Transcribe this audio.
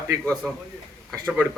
Party కోసం కష్టపడి.